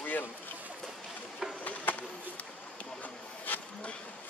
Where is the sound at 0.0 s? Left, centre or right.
Left.